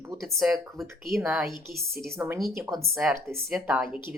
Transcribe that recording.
Бути це квитки на якісь різноманітні концерти, свята, які